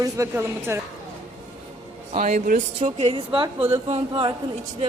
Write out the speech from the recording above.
Bakalım bu tarafa. Ay burası çok Enis bak, Vodafone Park'ın içi de.